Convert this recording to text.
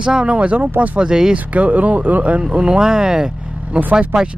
Ah, não, mas eu não posso fazer isso, porque eu não faz parte.